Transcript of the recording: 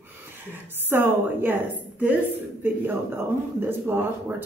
So yes, this video though, this vlog, we're